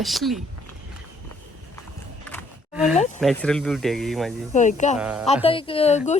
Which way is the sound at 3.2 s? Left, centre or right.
Centre.